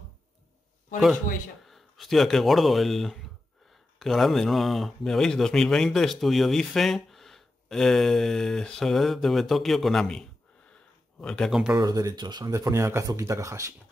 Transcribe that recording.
Pone Shueisha. Hostia, qué gordo el... Qué grande, ¿no? Mira, ¿veis? 2020, estudio dice... TV Tokio, Konami. El que ha comprado los derechos. Antes ponía Kazuki Takahashi.